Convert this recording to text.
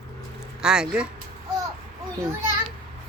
Ag. O, ulo lang.